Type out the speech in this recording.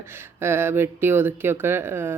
വെട്ടി ഒതുക്കിയൊക്കെ.